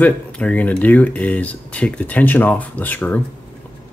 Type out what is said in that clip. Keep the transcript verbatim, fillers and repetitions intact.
What you're gonna do is take the tension off the screw.